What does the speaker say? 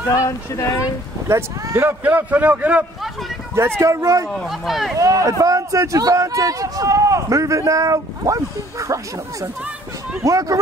Done, Sinead. Let's get up, Chanel, get up. Let's go right. Oh, my. Advantage, advantage. Move it now. Why am I crashing up the centre? Work around.